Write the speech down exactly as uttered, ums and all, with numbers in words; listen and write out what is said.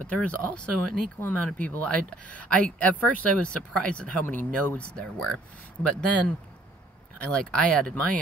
But there was also an equal amount of people. I, I at first I was surprised at how many no's there were, but then I like I added my